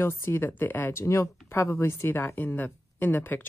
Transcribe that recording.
You'll see that the edge, and you'll probably see that in the picture.